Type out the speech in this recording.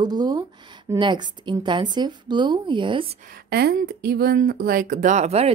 Blue, next intensive blue, yes, and even like dark, very